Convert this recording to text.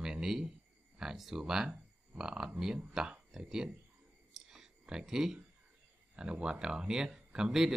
Many អាចសួរបានបើអត់មានតោះទៅទៀត Practice អនុវត្តទាំងអស់គ្នា។ Complete.